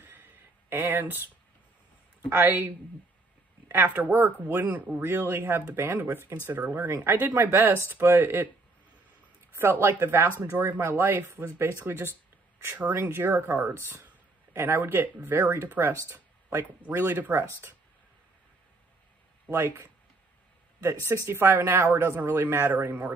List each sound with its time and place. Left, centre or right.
0.0 s a sound: right
2.2 s speech: right
3.7 s speech: right
7.1 s speech: right
9.6 s speech: right
10.8 s speech: right
13.1 s speech: right
13.7 s speech: right
14.5 s speech: right
15.9 s speech: right
17.0 s speech: right
19.5 s speech: right
20.8 s speech: right
22.7 s speech: right